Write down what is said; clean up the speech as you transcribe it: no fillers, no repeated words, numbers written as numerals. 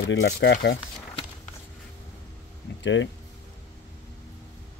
Abrir la caja. Ok.